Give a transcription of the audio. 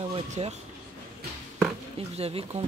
Water. Et vous avez